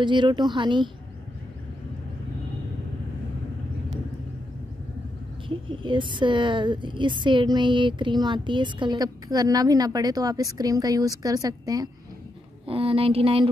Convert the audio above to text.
02 हनी। इस शेड में ये क्रीम आती है। इस कलर करना भी ना पड़े तो आप इस क्रीम का यूज़ कर सकते हैं। 99।